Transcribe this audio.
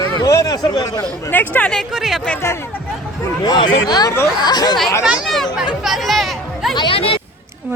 Next అదే ఎక్కువ పెద్దది.